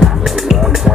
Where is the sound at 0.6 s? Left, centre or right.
Centre.